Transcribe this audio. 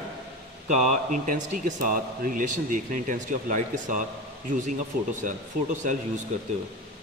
का इंटेंसिटी के साथ रिलेशन देखना है, intensity of light के साथ using a photocell use करते हुए।